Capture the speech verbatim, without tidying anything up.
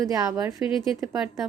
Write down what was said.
যদি আবার ফিরে যেতে পারতাম।